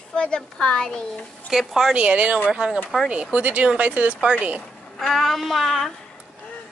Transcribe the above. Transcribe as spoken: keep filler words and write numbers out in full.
For the party. ¿Qué party? I didn't know we were having a party. Who did you invite to this party? Um, uh,